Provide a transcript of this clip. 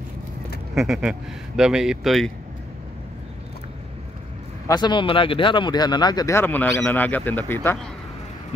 Dami itoy. Asa mo managat? Dihara mo diha nanagat, dihara mo nanagat in dapita.